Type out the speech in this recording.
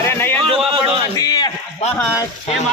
અરે નહીં, જોવા પડો નથી. 65.